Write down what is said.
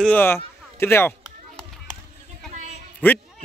Tiếp theo. Quýt.